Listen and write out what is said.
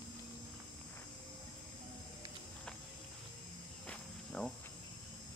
No?